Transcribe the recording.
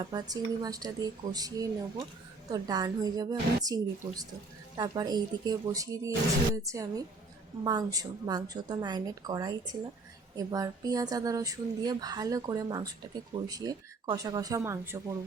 তারপর চিংড়ি মাছটা দিয়ে কষিয়ে নেব, তো ডান হয়ে যাবে আমার চিংড়ি পোস্ত। তারপর এইদিকে বসিয়ে দিয়েছি হয়েছে আমি মাংস। মাংস তো ম্যারিনেট করাই ছিল। এবার পেঁয়াজ আদা রসুন দিয়ে ভালো করে মাংসটাকে কষিয়ে কষা কষা মাংস করব।